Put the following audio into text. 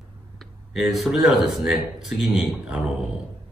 それではですね、次に、